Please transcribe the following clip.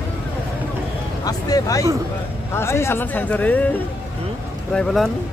Aste bhai. Hasi salan sainjore. Driver lan.